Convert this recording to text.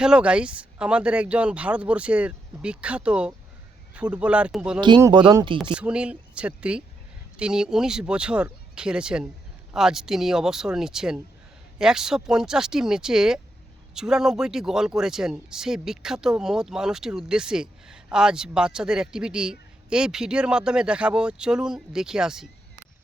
Hello guys, আমাদের একজন ভারতবর্ষের বিখ্যাত ফুটবলার কিংবদন্তি সুনীল ছেত্রী, তিনি 19 বছর খেলেছেন। আজ তিনি অবসর নিচ্ছেন। 150টি ম্যাচে 94টি গোল করেছেন। সেই বিখ্যাত মহৎ মানুষটির উদ্দেশ্যে আজ বাচ্চাদের অ্যাক্টিভিটি এই ভিডিওর মাধ্যমে দেখাবো। চলুন দেখে আসি।